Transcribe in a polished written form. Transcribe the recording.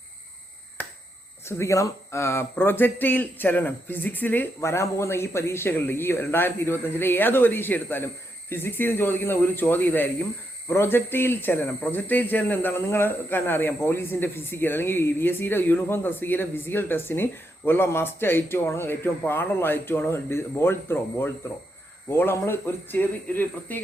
ശ്രദ്ധിക്കണം, പ്രൊജക്റ്റൈൽ ചലനം ഫിസിക്സിൽ വരാൻ പോകുന്ന ഈ പരീക്ഷകളിൽ, ഈ 2025-ലെ ഏത് പരീക്ഷ എടുത്താലും ഫിസിക്സിൽ ചോദിക്കുന്ന ഒരു ചോദ്യം ഇതായിരിക്കും, പ്രൊജക്റ്റൈൽ ചലനം. പ്രൊജക്റ്റൈൽ ചലനം എന്താണ് നിങ്ങൾ തന്നെ അറിയാം. പോലീസിന്റെ ഫിസിക്കൽ അല്ലെങ്കിൽ PSCയുടെ യൂണിഫോം തസ്തികയിലെ ഫിസിക്കൽ ടെസ്റ്റിന് ഉള്ള മസ്റ്റ് ഐറ്റമാണ്, ഏറ്റവും പാടുള്ള ഐറ്റമാണ് ball throw. Ball throw, ball നമ്മൾ ഒരു ചെറിയ ഒരു പ്രത്യേക.